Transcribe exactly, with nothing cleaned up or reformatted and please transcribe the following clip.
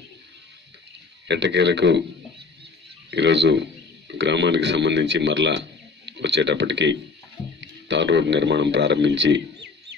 ఎట్టకేలకు ఈరోజు గ్రామానికి సంబంధించి మరలా వచ్చేటప్పటికి తార్ రోడ్డు నిర్మాణం ప్రారంభించి.